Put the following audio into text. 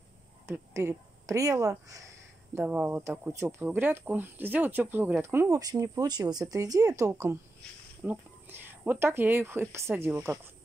перепрела, давала такую теплую грядку. Сделать теплую грядку. Ну, в общем, не получилась эта идея толком. Ну, вот так я их и посадила, как.